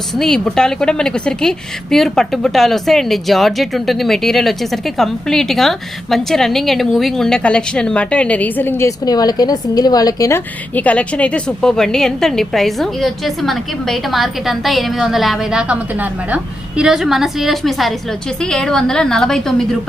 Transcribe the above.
వస్తుంది. ఈ బుట్టాలు కూడా మనకి వచ్చేసరికి ప్యూర్ పట్టు బుట్టాలు వస్తాయి. అండ్ జార్జెట్ ఉంటుంది మెటీరియల్ వచ్చేసరికి. కంప్లీట్ గా మంచి running and moving ఉండే కలెక్షన్ అనమాట. అండ్ రీసెల్లింగ్ చేసుకునే వాళ్ళకైనా, సింగిల్ వాళ్ళకైనా ఈ కలెక్షన్ అయితే సూపర్ అండి. ఎంత అండి ప్రైస్? ఇది వచ్చేసి మనకి బయట మార్కెట్ అంతా 850 దాకా అమ్ముతున్నారు మేడం. ఈ రోజు మన శ్రీలక్ష్మి శారీస్ లో వచ్చేసి 749.